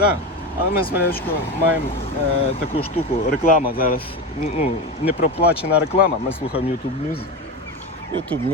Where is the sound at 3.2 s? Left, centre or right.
Left.